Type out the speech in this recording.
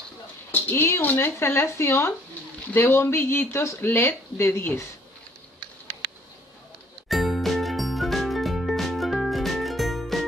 Y una instalación de bombillitos LED de 10.